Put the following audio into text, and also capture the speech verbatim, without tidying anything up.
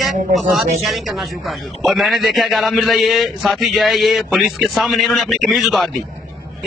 और साथ ही शेलिंग करना शुरू कर दी। और मैंने देखा कि अल्हम्दुलिल्लाह ये साथी जो है, ये पुलिस के सामने इन्होंने अपनी कमीज उतार दी।